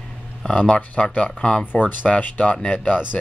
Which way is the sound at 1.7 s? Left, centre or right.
Left.